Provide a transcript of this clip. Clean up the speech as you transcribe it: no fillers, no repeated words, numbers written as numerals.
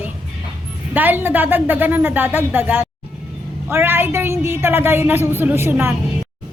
Dahil nadadagdagan na nadadagdagan. Or either hindi talaga yun nasusolusyonan.